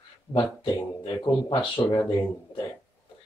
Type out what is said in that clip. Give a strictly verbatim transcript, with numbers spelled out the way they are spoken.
Battente, con passo cadente.